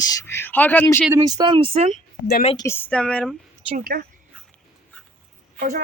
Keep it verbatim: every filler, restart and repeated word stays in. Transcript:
Hakan, bir şey demek ister misin? Demek istemiyorum. Çünkü.